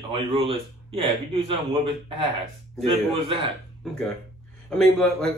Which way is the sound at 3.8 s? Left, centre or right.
Centre.